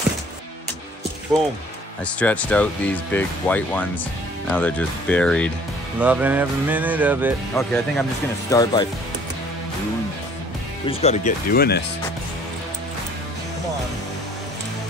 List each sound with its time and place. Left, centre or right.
2.0 s speech: centre
8.5 s speech: centre
10.9 s speech: left